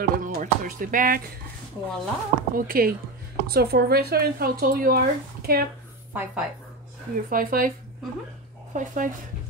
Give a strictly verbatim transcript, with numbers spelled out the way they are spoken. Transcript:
A little bit more towards the back. Voila. Okay. So for reference, how tall you are, Cap? Five five. You're five five? Mm-hmm. Five five.